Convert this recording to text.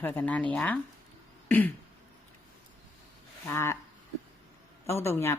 ထွက်ဂဏန်းတွေကဒါ3 3 9။